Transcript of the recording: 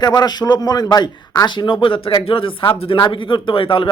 একেবারে সুলভ মূল্যে ভাই 80-90 হাজার টাকা এক জোড়া যে সাপ যদি না বিক্রি করতে পারি তাহলে।